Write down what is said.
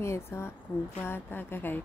에서 공부하다가 갈.